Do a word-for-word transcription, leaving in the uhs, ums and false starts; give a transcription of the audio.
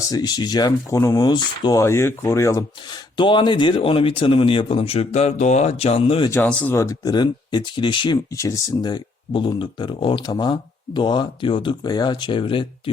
İşleyeceğim. Konumuz doğayı koruyalım. Doğa nedir? Onu bir tanımını yapalım çocuklar. Doğa canlı ve cansız varlıkların etkileşim içerisinde bulundukları ortama doğa diyorduk veya çevre diyorduk.